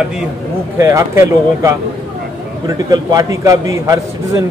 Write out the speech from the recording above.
हकूक है, हक है लोगों का, पॉलिटिकल पार्टी का भी, हर सिटीजन।